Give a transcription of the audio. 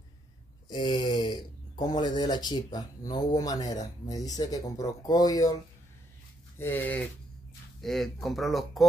Cómo le dé la chispa. No hubo manera. Me dice que compró coil, compró los.